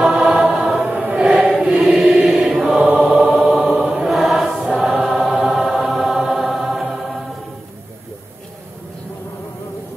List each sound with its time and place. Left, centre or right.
0.0 s choir: centre
0.7 s choir: centre
2.8 s choir: right
3.1 s choir: centre
5.3 s music: centre